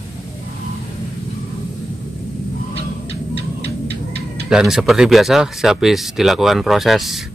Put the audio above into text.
Dan seperti biasa, sehabis dilakukan proses